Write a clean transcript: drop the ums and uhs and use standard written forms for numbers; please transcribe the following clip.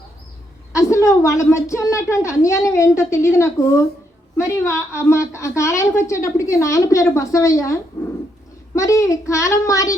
అసలు వాళ్ళ మధ్య ఉన్నటువంటి అన్యాయం ఏంటో తెలియదు నాకు. మరి మా ఆ కాలానికి వచ్చేటప్పటికి నాన్న పేరు బసవయ్య. మరి కాలం మారి.